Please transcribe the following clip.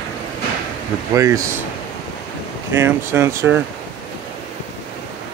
Replace cam sensor.